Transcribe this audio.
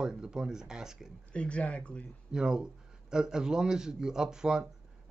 The point is asking. Exactly. You know, as long as you're upfront.